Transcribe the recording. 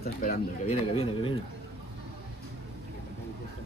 Está esperando, que viene, que viene, que viene.